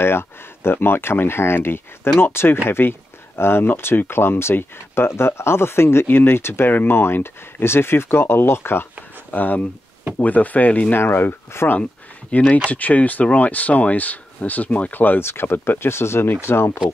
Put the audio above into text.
There that might come in handy. They're not too heavy, not too clumsy, but the other thing that you need to bear in mind is if you've got a locker with a fairly narrow front, you need to choose the right size. This is my clothes cupboard, but just as an example,